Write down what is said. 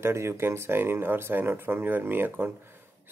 You can sign in or sign out from your Mi account.